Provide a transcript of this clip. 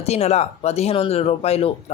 ప్రతి నెల 1500 రూపాయలు.